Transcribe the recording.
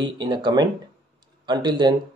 In a comment. Until then,